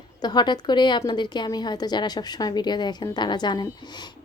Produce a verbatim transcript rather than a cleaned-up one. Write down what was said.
তো হঠাৎ করে আপনাদেরকে আমি হয়তো যারা সবসময় ভিডিও দেখেন তারা জানেন।